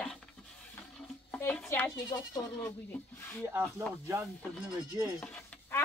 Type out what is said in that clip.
هیچ چش نگاه پر رو بیده. این اخلاق جمع کردن و جه.